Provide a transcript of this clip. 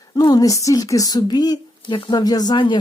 Ну, не стільки собі, як на в'язання.